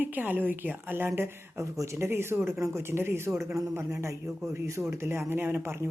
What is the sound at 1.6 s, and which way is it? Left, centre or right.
A man's voice, right.